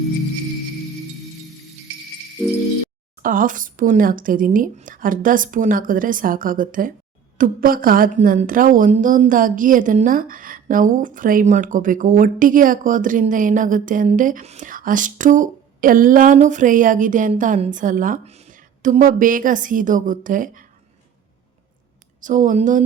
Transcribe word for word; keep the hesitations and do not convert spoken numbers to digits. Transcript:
Half spoon ಹಾಕ್ತಾಯಿದ್ದೀನಿ, ಅರ್ಧ spoon ಹಾಕಿದ್ರೆ ಸಾಕಾಗುತ್ತೆ. ತುಪ್ಪ ಕಾದ ನಂತರ ಒಂದೊಂದಾಗಿ ಅದನ್ನು ನಾವು ಫ್ರೈ ಮಾಡ್ಕೋಬೇಕು. ಒಟ್ಟಿಗೆ ಹಾಕೋದ್ರಿಂದ ಏನಾಗುತ್ತೆ ಅಂದರೆ ಅಷ್ಟು ಎಲ್ಲನೂ ಫ್ರೈ ಆಗಿದೆ ಅಂತ ಅನಿಸಲ್ಲ, ತುಂಬ ಬೇಗ ಸೀದೋಗುತ್ತೆ. ಸೊ ಒಂದೊಂದು.